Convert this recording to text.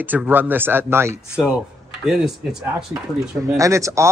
To run this at night. So it's actually pretty tremendous. And it's